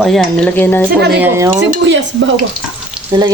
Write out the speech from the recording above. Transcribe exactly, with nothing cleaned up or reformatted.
Ayan, nilagay na po niya Sinabi ko, yung sibuyas, bawang. Nilagay.